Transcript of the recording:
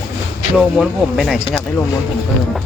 โลม้วนผมไปไหนฉันอยากได้โลม้วนผมเพิ่ม